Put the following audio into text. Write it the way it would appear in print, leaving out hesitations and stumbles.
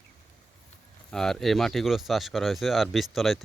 আর এই মাটিগুলো চাষ করা হয়েছে। আর বীজতলায়।